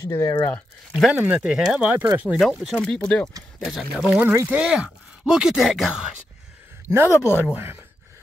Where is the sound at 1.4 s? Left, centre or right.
Centre.